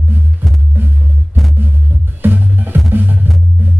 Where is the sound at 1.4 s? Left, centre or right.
Centre.